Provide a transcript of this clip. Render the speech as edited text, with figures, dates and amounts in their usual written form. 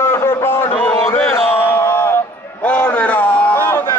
Nous on est là, on est là.